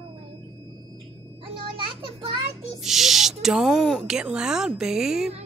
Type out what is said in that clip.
Shh, don't get loud, babe.